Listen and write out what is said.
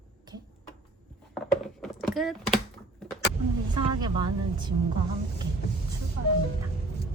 이렇게 끝! 오늘 이상하게 많은 짐과 함께 출발합니다.